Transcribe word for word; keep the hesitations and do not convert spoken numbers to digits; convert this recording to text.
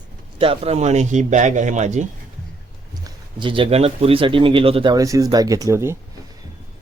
त्याप्रमाणे ही बॅग आहे माझी, जी जगन्नाथपुरीसाठी मी गेलो होतो त्यावेळेस हीच बॅग घेतली होती.